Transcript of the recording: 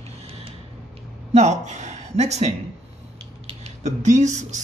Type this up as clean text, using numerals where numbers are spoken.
Now, next thing, that these